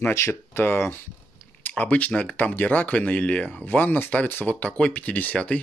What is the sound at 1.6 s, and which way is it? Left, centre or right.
Speech, left.